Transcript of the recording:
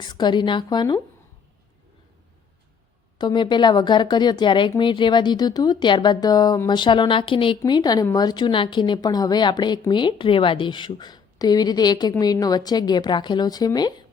કરી નાખવાનું. તો મેં પહેલાં વઘાર કર્યો ત્યારે 1 મિનિટ રહેવા દીધું હતું. ત્યારબાદ મસાલો નાખીને 1 મિનિટ અને મરચું નાખીને પણ હવે આપણે 1 મિનિટ રહેવા દઈશું. તો એવી રીતે એક એક મિનિટનો વચ્ચે ગેપ રાખેલો છે મેં.